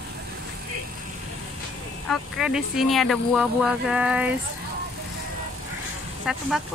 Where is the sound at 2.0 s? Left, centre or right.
Centre.